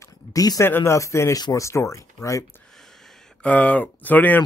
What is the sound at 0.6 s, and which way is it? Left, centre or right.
Speech, left.